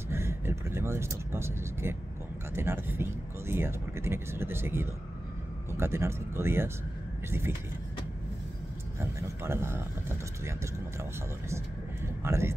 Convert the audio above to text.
El problema de estos pases es que concatenar 5 días, porque tiene que ser de seguido, concatenar 5 días es difícil, al menos para tanto estudiantes como trabajadores. Ahora, si